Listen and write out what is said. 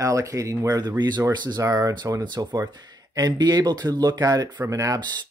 allocating where the resources are and so on and so forth, and be able to look at it from an